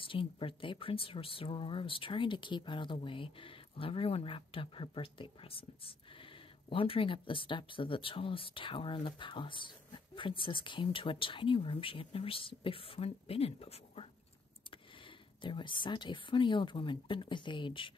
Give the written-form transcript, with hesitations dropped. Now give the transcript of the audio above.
16th birthday, Princess Aurora was trying to keep out of the way while everyone wrapped up her birthday presents. Wandering up the steps of the tallest tower in the palace, the princess came to a tiny room she had never been in before. There was sat a funny old woman, bent with age.